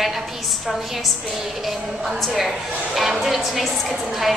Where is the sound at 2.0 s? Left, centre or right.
Centre.